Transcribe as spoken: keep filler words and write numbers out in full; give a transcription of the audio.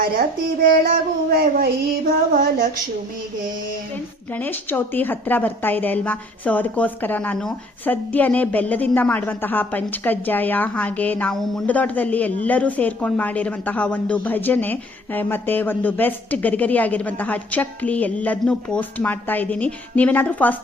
ಆರತಿ ಬೆಳಗುವೆ ವೈಭವ ಲಕ್ಷ್ಮಿಗೆ. ಫ್ರೆಂಡ್ಸ್, ಗಣೇಶ್ ಚೌತಿ ಹತ್ರ ಬರ್ತಾ ಇದೆ ಅಲ್ವಾ? ಸೊ ಅದಕ್ಕೋಸ್ಕರ ನಾನು ಸದ್ಯನೇ ಬೆಲ್ಲದಿಂದ ಮಾಡುವಂತಹ ಪಂಚಕಜ್ಜಾಯ, ಹಾಗೆ ನಾವು ಮುಂಡದೋಟದಲ್ಲಿ ಎಲ್ಲರೂ ಸೇರ್ಕೊಂಡು ಮಾಡಿರುವಂತಹ ಒಂದು ಭಜನೆ, ಮತ್ತು ಒಂದು ಬೆಸ್ಟ್ ಗರಿಗರಿಯಾಗಿರುವಂತಹ ಚಕ್ಲಿ ಎಲ್ಲದನ್ನೂ ಪೋಸ್ಟ್ ಮಾಡ್ತಾ ಇದ್ದೀನಿ. ನೀವೇನಾದರೂ ಫಸ್ಟ್.